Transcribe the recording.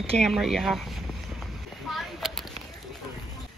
Camera, y'all.